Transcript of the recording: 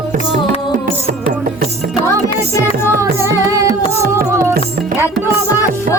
মন, তবে কেন রে মন এত।